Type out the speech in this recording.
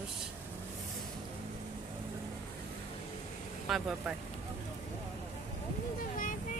ভয় পায়।